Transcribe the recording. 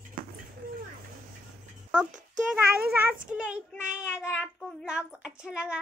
Okay guys, आज के लिए इतना ही। अगर आपको व्लॉग अच्छा लगा।